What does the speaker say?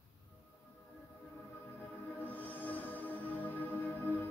(no speech)